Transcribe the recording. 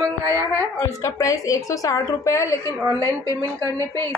मंगाया है और इसका प्राइस 160 रुपये है, लेकिन ऑनलाइन पेमेंट करने पे।